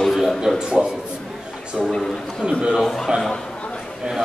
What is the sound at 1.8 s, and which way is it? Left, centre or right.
Speech, centre.